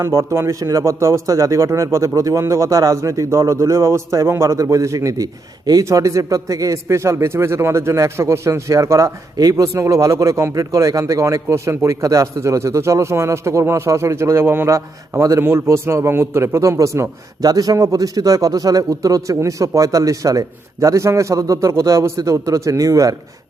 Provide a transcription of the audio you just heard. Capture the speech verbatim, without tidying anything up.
বর্তমান বিশ্বের নিরাপত্তা অবস্থা, জাতি গঠনের পথে প্রতিবন্ধকতা, রাজনৈতিক দল ও দলীয় ব্যবস্থা এবং ভারতের বৈদেশিক নীতি। এই ছটি চ্যাপ্টার থেকে স্পেশাল বেছে বেছে তোমাদের জন্য একশো কোশ্চেন শেয়ার করা। এই প্রশ্নগুলো ভালো করে কমপ্লিট করো, এখান থেকে অনেক কোশ্চেন পরীক্ষাতে আসতে চলেছে। তো চলো, সময় নষ্ট করবো না, সরাসরি চলে যাবো আমরা আমাদের মূল প্রশ্ন এবং উত্তরে। প্রথম প্রশ্ন, জাতিসংঘ প্রতিষ্ঠিত হয় কত সালে? উত্তর হচ্ছে উনিশশো পঁয়তাল্লিশ সালে। জাতিসংঘের সদর দপ্তর কোথায় অবস্থিত? উত্তর হচ্ছে নিউ ইয়র্ক।